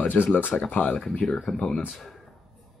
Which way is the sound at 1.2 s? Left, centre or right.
Centre.